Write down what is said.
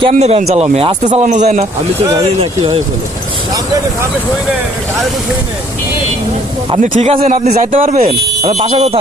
কেমনে ভ্যান চালাবে? আস্তে চালানো যায় না। আমি তো জানি না কিভাবে ফেলে। আপনি ঠিক আছেন? আপনি যাইতে পারবেন? আপনার বাসা কোথায়?